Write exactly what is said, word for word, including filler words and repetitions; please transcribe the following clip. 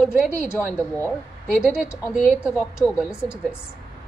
Already joined the war. They did it on the eighth of October. Listen to this.